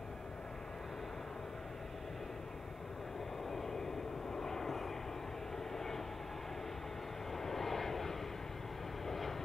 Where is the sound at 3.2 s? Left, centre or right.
Centre.